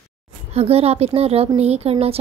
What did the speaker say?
अगर आप इतना रब नहीं करना।